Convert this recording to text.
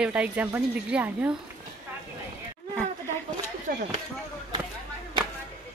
एउटा इक्जाम पनि बिग्रिहाल्यो।